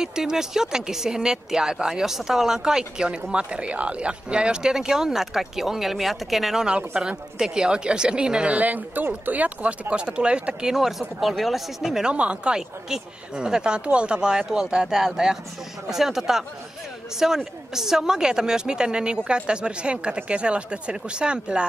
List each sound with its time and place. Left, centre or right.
0.0 s speech: centre
8.5 s speech: right; by 12.1 s centre
12.1 s speech: centre